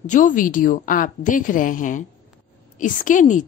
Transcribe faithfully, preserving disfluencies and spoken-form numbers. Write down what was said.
जो वीडियो आप देख रहे हैं इसके नीचे।